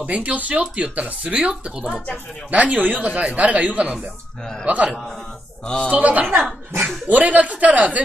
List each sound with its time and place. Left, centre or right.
0.0 s speech: right
2.5 s speech: right